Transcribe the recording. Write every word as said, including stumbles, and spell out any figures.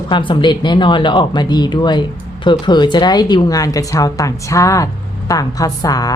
ความสำเร็จแน่นอนแล้วออกมาดีด้วย เผลอๆจะได้ดีลงานกับชาวต่างชาติ ต่างภาษา